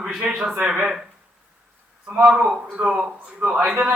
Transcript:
ವಿಶೇಷ ಸೇವೆ. ಸುಮಾರು ಇದು ಐದನೇ.